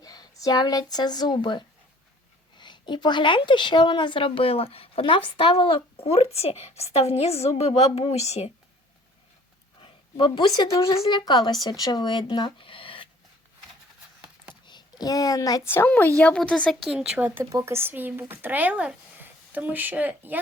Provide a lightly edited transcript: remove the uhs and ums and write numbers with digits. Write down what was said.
З'являться зуби. І погляньте, що вона зробила. Вона вставила курці вставні зуби бабусі. Бабуся дуже злякалась, очевидно. І на цьому я буду закінчувати поки свій буктрейлер, тому що я.